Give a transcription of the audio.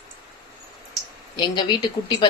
எங்க வீட்டு குட்டி.